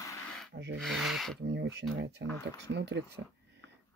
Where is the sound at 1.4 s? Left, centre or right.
Right.